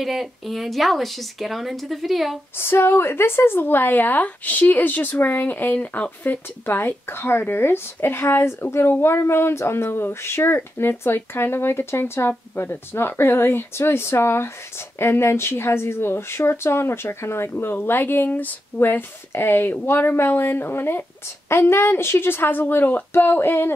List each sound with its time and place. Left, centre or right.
0.0 s a woman's voice: centre
2.5 s speech: left
6.6 s speech: left